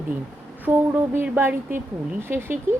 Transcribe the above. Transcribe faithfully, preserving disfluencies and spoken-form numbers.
দিন সৌরভীর বাড়িতে পুলিশ এসে কি?